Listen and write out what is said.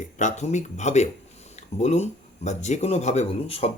প্রাথমিকভাবেও বলুন বা যে কোনোভাবে বলুন, সব।